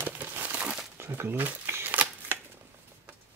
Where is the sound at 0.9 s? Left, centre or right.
Right.